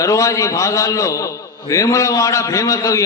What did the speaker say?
తరువాతి భాగాల్లో వేములవాడ భీమకవి.